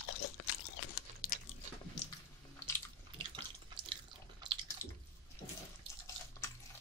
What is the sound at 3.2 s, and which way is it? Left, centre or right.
Drip, right.